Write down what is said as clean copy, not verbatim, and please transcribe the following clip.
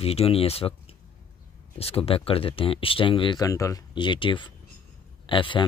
Video नहीं है इस वक्त, इसको बैक कर देते हैं। Steering wheel control, YouTube, FM।